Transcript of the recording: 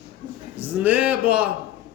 З неба.